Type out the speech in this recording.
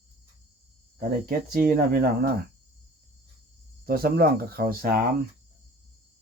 ก็ได้74เนาะพี่น้องเนาะ ตัวสำรองกับเขา3